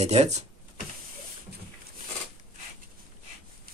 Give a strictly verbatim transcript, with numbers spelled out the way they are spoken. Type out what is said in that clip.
أداة.